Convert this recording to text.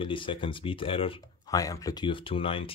Milliseconds beat error, high amplitude of 290.